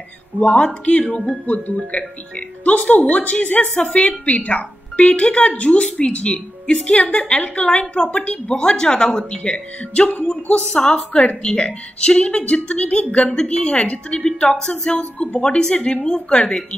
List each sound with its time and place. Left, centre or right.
0.4 s a woman's voice: left
2.0 s a woman's voice: left
8.5 s a woman's voice: centre
9.5 s a woman's voice: left
10.7 s a woman's voice: centre